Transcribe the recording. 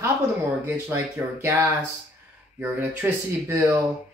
Top of the mortgage, like your gas, your electricity bill,